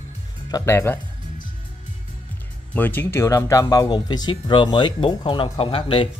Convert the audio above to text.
Rất đẹp đấy. 19 triệu 500 bao gồm phí ship RMX 4050 HD.